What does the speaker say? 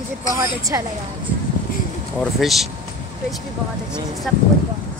मुझे बहुत अच्छा लगा। और फिश? फिश भी बहुत अच्छी थी, सब कुछ बहुत।